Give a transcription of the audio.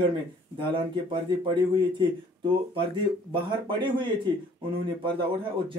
में दालान के पर्दे पड़े हुए थे, तो पर्दे बाहर पड़े हुए थे, उन्होंने पर्दा उठाया और।